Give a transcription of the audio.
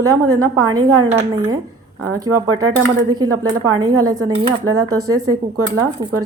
छोल्यामध्ये ना पाणी घालणार नाही आहे किंवा बटाट्यामध्ये देखील आपल्याला पाणी घालायचं नाही आहे. आपल्याला तसेच हे कुकर.